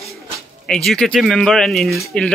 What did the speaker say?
Executive member and elder.